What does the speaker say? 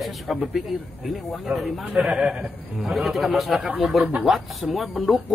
Saya suka berpikir, ini uangnya dari mana? Tapi ketika masyarakat mau berbuat, semua mendukung.